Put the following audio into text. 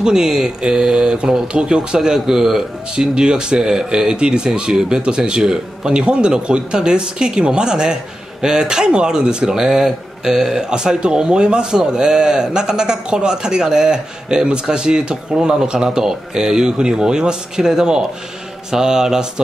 特に、この東京国際大学新留学生、エティーリ選手、ベッド選手、日本でのこういったレース経験もまだね、タイムはあるんですけどね、浅いと思いますので、なかなかこの辺りがね、難しいところなのかなというふうに思いますけれども、さあラスト。